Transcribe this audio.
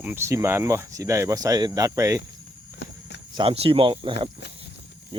สิหมานบ่สิได้บ่ใส่ดักไป3-4หมองนะครับ